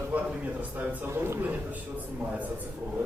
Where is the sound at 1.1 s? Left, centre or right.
Right.